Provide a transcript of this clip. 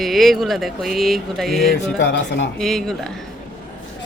এইগুলা দেখো, এইগুলা, এইগুলা, সীতার আছে না? এইগুলা।